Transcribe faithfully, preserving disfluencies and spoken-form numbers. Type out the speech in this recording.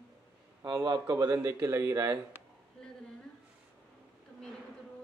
हाँ, वो आपका बदन देख के लग ही रहा है। लग रहा है ना? तो मेरे को तो रोज।